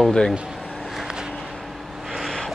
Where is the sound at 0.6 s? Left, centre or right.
Centre.